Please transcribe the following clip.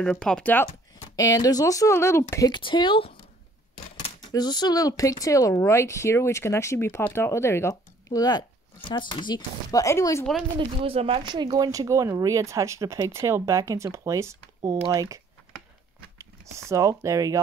Popped out. And there's also a little pigtail. There's also a little pigtail right here, which can actually be popped out. Oh, there we go. Look at that. That's easy. But anyways, what I'm going to do is I'm actually going to go and reattach the pigtail back into place, like so. There we go.